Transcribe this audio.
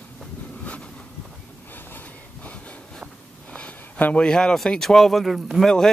And we had, I think, 1200 mil here.